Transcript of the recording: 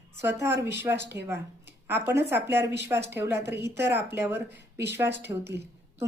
स्वतःवर विश्वास ठेवा. आपणच आपल्यावर विश्वास ठेवला तर इतर आपल्यावर विश्वास ठेवतील.